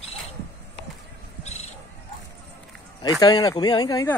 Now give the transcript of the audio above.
Ahí está, venga la comida, venga, venga.